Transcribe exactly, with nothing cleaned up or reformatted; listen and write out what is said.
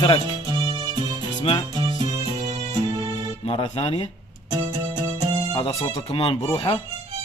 Track. اسمع مرة ثانية، هذا صوته كمان بروحه.